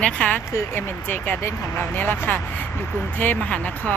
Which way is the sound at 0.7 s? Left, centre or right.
Left.